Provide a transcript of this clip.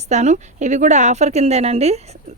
ఇవి కూడా ఆఫర్ కిందేనండి.